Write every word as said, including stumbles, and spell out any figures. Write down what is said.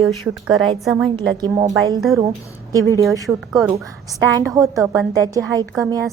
Shoot करायचं म्हटलं की मोबाईल धरू की व्हिडिओ शूट करू. स्टँड होतं पण त्याची हाईट कमी.